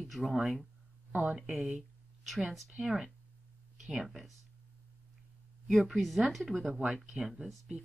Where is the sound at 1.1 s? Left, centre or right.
Right.